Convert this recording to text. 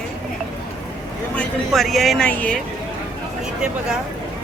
इथून पर्याय नाहीये. इथे बघा.